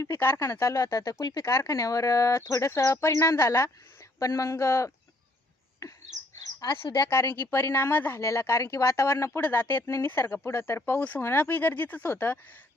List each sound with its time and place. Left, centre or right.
0.0 s speech: left
0.6 s speech: left
6.3 s bird: left
6.7 s speech: left
7.1 s speech: left